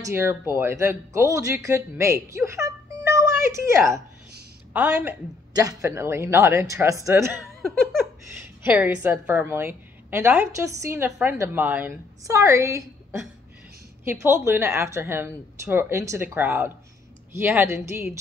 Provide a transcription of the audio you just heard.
Dear boy, the gold you could make. You have no idea. I'm definitely not interested, Harry said firmly. And I've just seen a friend of mine. Sorry. He pulled Luna after him into the crowd. He had indeed